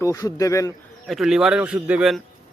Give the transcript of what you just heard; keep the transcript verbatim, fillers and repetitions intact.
ওষুধ দেবেন, একটু লিভারের ওষুধ দেবেন।